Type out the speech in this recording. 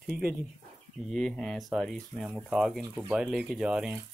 ठीक है जी, ये हैं सारी, इसमें हम उठा के इनको बाहर लेके जा रहे हैं।